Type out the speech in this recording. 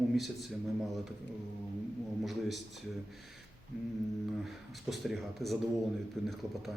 Місяці ми мали можливість спостерігати задоволення відповідних клопотань.